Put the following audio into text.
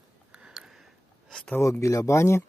Ставок біля бані.